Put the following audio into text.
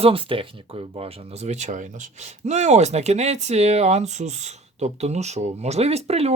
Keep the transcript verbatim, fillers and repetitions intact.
Разом з технікою бажано, звичайно ж. Ну і ось на кінець е, Ансус. Тобто, ну що, можливість прильоту.